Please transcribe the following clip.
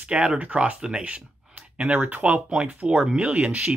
Scattered across the nation. And there were 12.4 million sheep.